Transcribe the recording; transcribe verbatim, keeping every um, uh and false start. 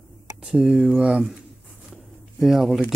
to um, be able to